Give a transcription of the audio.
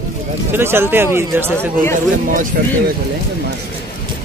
चलो चलते हैं अभी इधर से ऐसे घूमते हुए, मौज करते हुए चलेंगे मस्त।